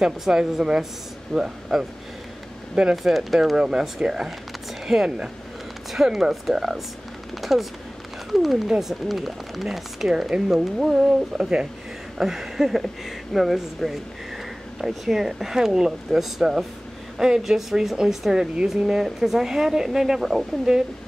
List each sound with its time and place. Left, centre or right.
0.4 s speech: centre
3.0 s speech: centre
3.5 s speech: centre
5.9 s speech: centre